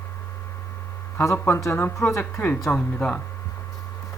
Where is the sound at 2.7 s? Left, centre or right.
Centre.